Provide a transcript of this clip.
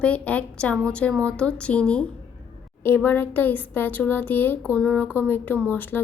1 চামচের মতো চিনি। এবার একটা স্প্যাচুলা দিয়ে কোনো রকম একটু মশলা।